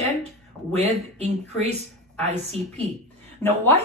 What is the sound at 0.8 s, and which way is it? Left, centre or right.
Speech, centre.